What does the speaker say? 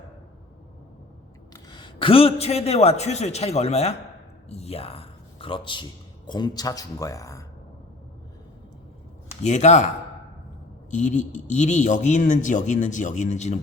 그 최대와 최소의 차이가 얼마야? 2야. 그렇지. 공차 준 거야. 얘가 1이 여기 있는지 여기 있는지 여기 있는지는.